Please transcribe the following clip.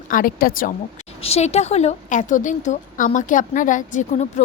আরেকটা চমক, সেটা হলো এতদিন তো আমাকে আপনারা যে কোনো